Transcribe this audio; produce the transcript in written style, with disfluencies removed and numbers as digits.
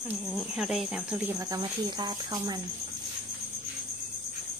นี่เฮาได้น้ำทุเรียนแล้วก็มาเทราดข้าวมัน